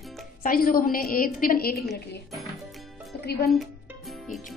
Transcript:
सारी चीज़ों को हमने तकरीबन एक एक मिनट के लिए, तकरीबन एक।